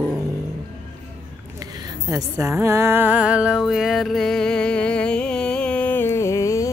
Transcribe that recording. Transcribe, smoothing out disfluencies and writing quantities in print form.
Salwiring.